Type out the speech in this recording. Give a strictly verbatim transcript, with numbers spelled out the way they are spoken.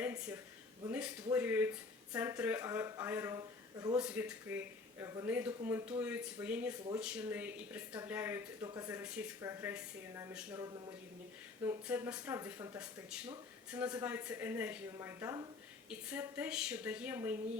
Вони створюють центри аеророзвідки, вони документують воєнні злочини і представляють докази російської агресії на міжнародному рівні. Ну, це насправді фантастично. Це називається енергією Майдану, і це те, що дає мені.